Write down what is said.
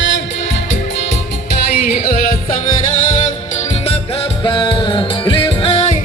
ง ไอเออสังนางมากบาลืมไอ